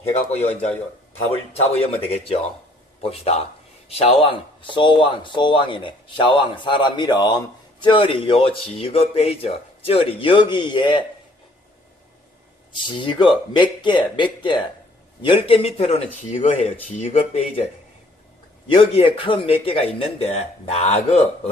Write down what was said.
해갖고 요 이제 요 답을 잡으면 되겠죠. 봅시다. 小王, 小王, 小王이네. 小王 사람 이름. 这里有几个杯子. 这里 여기에 几个 몇 개, 몇 개, 10개 밑으로는 几个해요. 几个杯子. 여기에 컵 몇 개가 있는데 哪个.